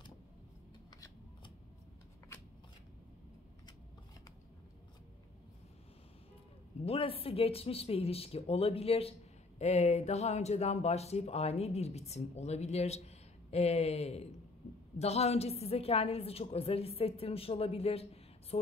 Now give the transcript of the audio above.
Burası geçmiş bir ilişki olabilir. Daha önceden başlayıp ani bir bitim olabilir. Daha önce size kendinizi çok özel hissettirmiş olabilir.